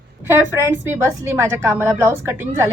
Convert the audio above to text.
हे फ्रेंड्स, मी बसली माझ्या कामाला. ब्लाऊज कटिंग झाले.